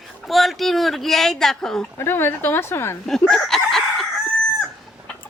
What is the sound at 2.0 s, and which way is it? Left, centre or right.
Speech, left.